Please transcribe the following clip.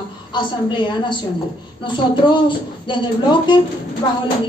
Asamblea Nacional. Nosotros desde el bloque, bajo las